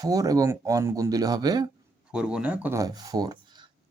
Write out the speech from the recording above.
4 এবং 1 গুণ দিলে হবে 4 গুণ 1 কত হয়? 4।